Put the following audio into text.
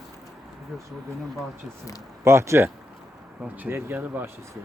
Biliyorsun o dönem bahçesi. Bahçe. Bahçe. Derganı bahçesi.